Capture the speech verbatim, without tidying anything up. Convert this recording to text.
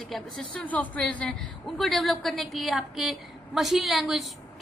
कि आपके system software हैं, उनको डेवलप करने के लिए आपके मशीन लैंग्वेज।